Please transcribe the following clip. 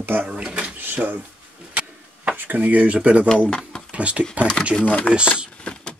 Battery. So just going to use a bit of old plastic packaging like this.